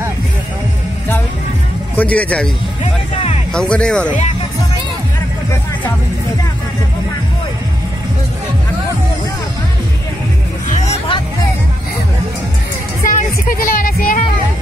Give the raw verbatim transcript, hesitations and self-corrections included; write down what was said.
कौन जगह चाबी हमको नहीं मालूम।